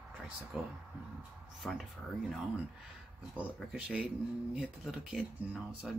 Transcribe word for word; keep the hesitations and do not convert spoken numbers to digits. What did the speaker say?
tricycle in front of her, you know, and the bullet ricocheted and hit the little kid, and all of a sudden